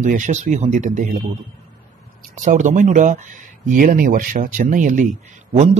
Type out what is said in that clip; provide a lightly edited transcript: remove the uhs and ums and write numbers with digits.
ಯಶಸ್ವಿ ಹೊಂದಿತೆಂದೇ ಹೇಳಬಹುದು. 1907ನೇ ವರ್ಷ ಚೆನ್ನೈಯಲ್ಲಿ ಒಂದು.